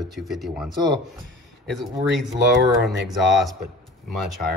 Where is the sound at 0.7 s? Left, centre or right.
Centre.